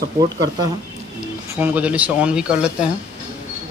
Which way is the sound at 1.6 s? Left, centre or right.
Centre.